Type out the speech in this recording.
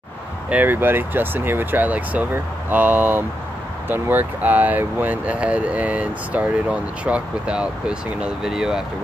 Hey everybody, Justin here with Trilake Silver. Done work. I went ahead and started on the truck without posting another video after.